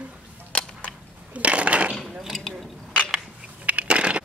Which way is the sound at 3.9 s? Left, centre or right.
Right.